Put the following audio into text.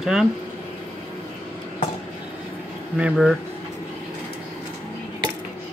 Time. Remember,